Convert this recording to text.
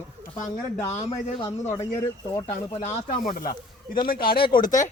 അപ്പൊ അങ്ങനെ ഡാമേജ് വന്ന് തുടങ്ങിയൊരു തോട്ടാണ്. ഇപ്പൊ ലാസ്റ്റ് ആകുമ്പോ ഉണ്ടല്ലോ, ഇതൊന്നും കടയിൽ കൊടുത്തേ.